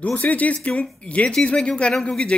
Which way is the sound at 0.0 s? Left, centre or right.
Left.